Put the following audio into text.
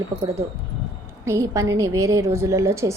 తెలుపకూడదు. ఈ పనిని వేరే రోజులలో చేసుకో.